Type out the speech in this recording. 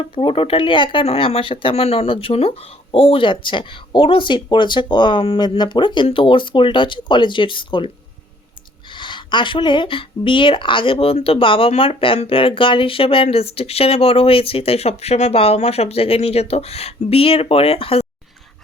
পুরো টোটালি একা নয়, আমার সাথে আমার ননদ ঝুনু, ও যাচ্ছে। ওরও সিট পড়েছে মেদিনীপুরে, কিন্তু ওর স্কুলটা হচ্ছে কলেজিয়েট স্কুল। আসলে বিয়ের আগে পর্যন্ত বাবা মার প্যাম্পার গার্ল হিসেবে অ্যান্ড রেস্ট্রিকশানে বড় হয়েছি, তাই সবসময় বাবা মা সব জায়গায় নিয়ে যেত। বিয়ের পরে।